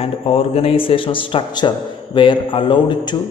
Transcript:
And organizational structure were allowed to.